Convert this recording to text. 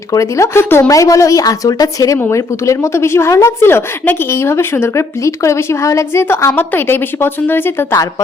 করে দিল। তো তোমরাই বলো, এই আঁচলটা ছেড়ে মোমের পুতুলের মতো বেশি ভালো লাগছিল, নাকি এইভাবে সুন্দর করে প্লিট করে বেশি ভালো লাগছে? তো আমার তো এটাই বেশি পছন্দ হয়েছে। তো তারপর।